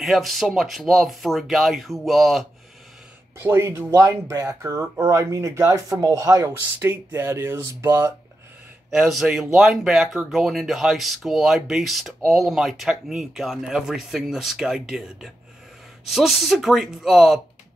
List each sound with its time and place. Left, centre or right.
0.0 s speech: centre
3.3 s speech: right
4.3 s speech: right
6.8 s speech: right
9.1 s speech: centre